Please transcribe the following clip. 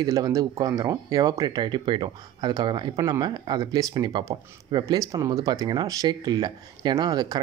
இதில் வந்து உட்காந்துரும், எவாப்ரேட் ஆகிட்டு போயிடும். அதுக்காக தான் இப்போ நம்ம அதை ப்ளேஸ் பண்ணி பார்ப்போம். இப்போ ப்ளேஸ் பண்ணும்போது பார்த்திங்கன்னா ஷேக் இல்லை, ஏன்னா அது.